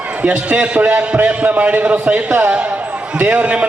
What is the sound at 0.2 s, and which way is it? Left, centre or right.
A man's voice, right.